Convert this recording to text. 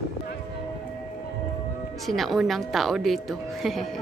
Sinaunang tao dito.